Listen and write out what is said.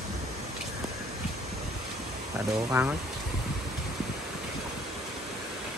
Tado kangoy.